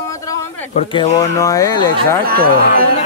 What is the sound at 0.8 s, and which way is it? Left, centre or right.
Speech, centre.